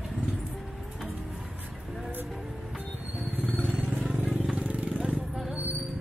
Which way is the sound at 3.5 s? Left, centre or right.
Right.